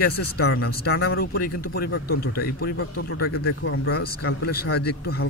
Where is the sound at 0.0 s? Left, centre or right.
Left.